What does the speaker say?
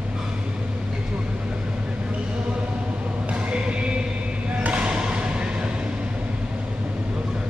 那就是。